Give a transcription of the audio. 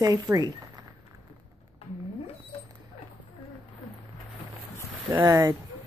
Say free. Good.